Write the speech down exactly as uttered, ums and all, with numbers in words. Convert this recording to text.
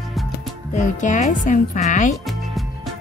Từ trái sang phải.